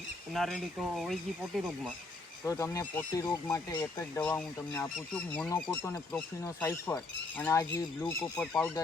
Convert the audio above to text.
નારેલી તો વહી ગઈ પોટી રોગમાં. તો તમને પોટી રોગ માટે એક જ દવા હું તમને આપું છું, મોનોકોટો અને પ્રોફિનો સાઇફર અને આ જે blue copper powder.